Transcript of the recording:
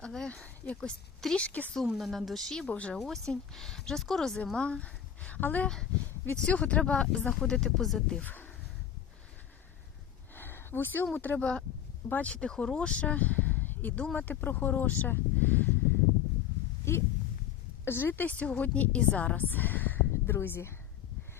Але якось трішки сумно на душі, бо вже осінь, вже скоро зима. Але від всього треба знаходити позитив. В усьому треба бачити хороше і думати про хороше. І жити сьогодні і зараз, друзі.